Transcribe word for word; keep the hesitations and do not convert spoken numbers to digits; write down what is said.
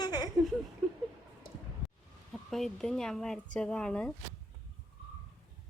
അപ്പോൾ ഇത് ഞാൻ വരച്ചതാണ്.